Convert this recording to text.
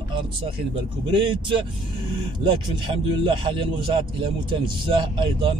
أرض ساخن بالكبريت، لكن الحمد لله حاليا رجعت إلى متنزه أيضا.